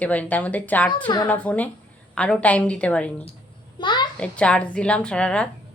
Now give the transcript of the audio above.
পারিনি, তার মধ্যে চার্জ ছিল না ফোনে, আরও টাইম দিতে পারিনি, তাই চার্জ দিলাম সারা রাত।